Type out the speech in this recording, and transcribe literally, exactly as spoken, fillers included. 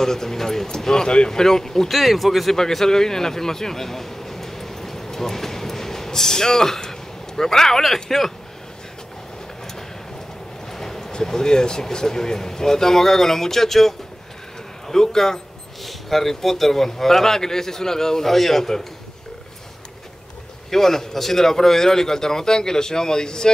Ahora termina bien. No, está bien. Pero ustedes enfóquense para que salga bien en la filmación. Bueno. No. Pero pará, boludo. No. Se podría decir que salió bien. Bueno, estamos acá con los muchachos. Luca, Harry Potter, bueno. Pará, pará, que le des una a cada uno. Harry Potter. Y bueno, haciendo la prueba hidráulica al termotanque, lo llevamos a dieciséis.